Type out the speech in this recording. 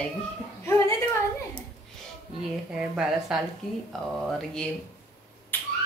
ये है 12 साल की और ये।